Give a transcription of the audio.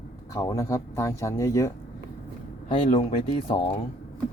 เขานะครับ ทางชันเยอะๆ ให้ลงไปที่2